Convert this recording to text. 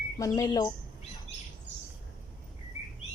มันไม่รก